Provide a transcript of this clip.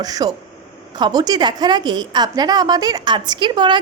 দর্শক, খবরটি দেখার আগে আপনারা আমাদের আজকের বরাক।